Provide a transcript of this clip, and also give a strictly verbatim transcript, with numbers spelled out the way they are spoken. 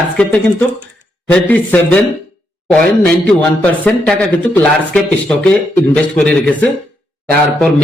ক্যাপে কিন্তু thirty seven point ninety one percent টাকা কিন্তু লার্জ ক্যাপ স্টকে ইনভেস্ট করে রেখেছে। তারপর।